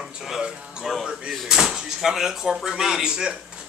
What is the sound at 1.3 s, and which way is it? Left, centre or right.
Speech, centre.